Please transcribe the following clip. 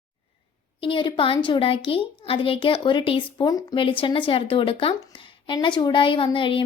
ഇനി ഒരു പാൻ ചൂടാക്കി അതിലേക്ക് 1 ടീസ്പൂൺ വെളിച്ചെണ്ണ ചേർത്ത് കൊടുക്കാം. എണ്ണ ചൂടായി വന്നു കഴിയുമ്പോൾ